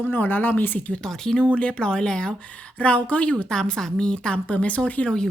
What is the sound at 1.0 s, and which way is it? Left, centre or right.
A woman's voice, centre.